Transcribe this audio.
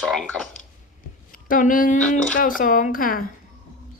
2ครับ 91 92ค่ะ